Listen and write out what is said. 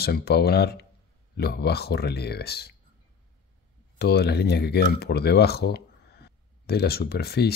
A empavonar los bajos relieves. Todas las líneas que queden por debajo de la superficie.